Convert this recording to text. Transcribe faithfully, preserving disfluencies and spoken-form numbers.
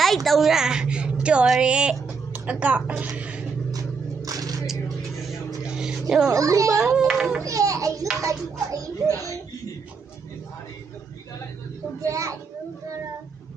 Like သုံးရာကျော်တဲ့အကောင့်တော့အခုပါ အယူအယူအယူဟုတ်တယ်။